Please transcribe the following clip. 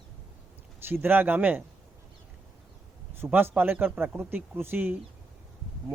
છિદ્રા ગામે સુભાષ પાલેકર પ્રાકૃતિક કૃષિ.